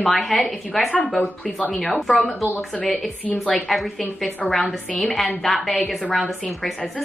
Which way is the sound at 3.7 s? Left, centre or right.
Centre.